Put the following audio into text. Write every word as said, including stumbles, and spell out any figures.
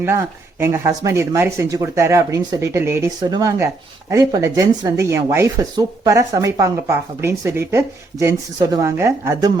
எங்க ஹஸ்பண்ட் இது மாதிரி செஞ்சு கொடுத்தாரு அப்படின்னு சொல்லிட்டு லேடிஸ் சொல்லுவாங்க. அதே போல ஜென்ஸ் வந்து என் ஒய்ஃப் சூப்பரா சமைப்பாங்கப்பா அப்படின்னு சொல்லிட்டு ஜென்ஸ் சொல்லுவாங்க. அது.